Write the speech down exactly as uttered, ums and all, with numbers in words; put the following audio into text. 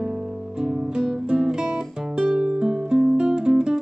(no speech)